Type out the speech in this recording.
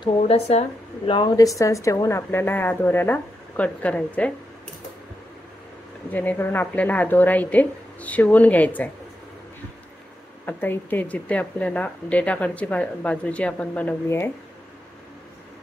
थोडासा long distance ठेवून आपल्याला ह्या दोऱ्याला कट करायचं आहे, जेणेकरून आपल्याला हा दोरा इथे शिवून घ्यायचा आहे. आता इथे जिथे आपल्याला डेटाकडची बाजू जी आपण बनवली आहे.